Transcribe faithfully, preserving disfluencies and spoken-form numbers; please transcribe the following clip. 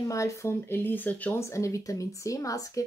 Mal von Elisa Jones eine Vitamin C Maske.